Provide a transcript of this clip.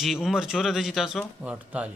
جی، عمر چوره ده جی تاسو؟ 48.